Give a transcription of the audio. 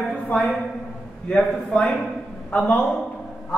You have to find amount.